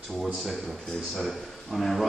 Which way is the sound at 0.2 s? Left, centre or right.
Centre.